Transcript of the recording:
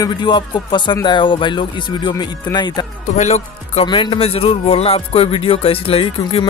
Video आपको पसंद आया होगा भाई लोग। इस वीडियो में इतना ही था। तो भाई लोग कमेंट में ज़रूर बोलना आपको ये वीडियो कैसी लगी, क्योंकि।